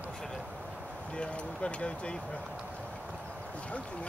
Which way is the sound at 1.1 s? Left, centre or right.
Left.